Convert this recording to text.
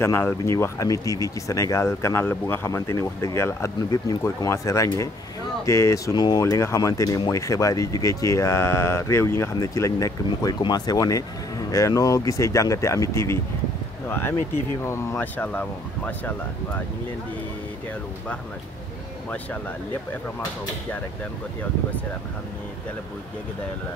Canal bi ñuy wax Ami TV ci Sénégal, canal la bu nga xamante ni wax dëgg Yàlla àdduna bépp ñu ngi koy commencé ràññee, te sunu li nga xamante ni mooy xibaar yi jógee ci réew yi nga xam ne ci lañ nekk mu koy commencé wone. Noo gisee jàngate Ami TV? Non, Ami TV moom macha Allah, moom macha Allah. Waaw, ñu ngi leen di teewlu bu baax nag, macha Allah. Lépp information bu jaar rek dañ ko teewlu di ko seetaan, xam ni télé bu jéggi dayo la.